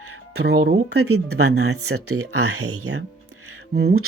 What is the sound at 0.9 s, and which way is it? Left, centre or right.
Speech, right.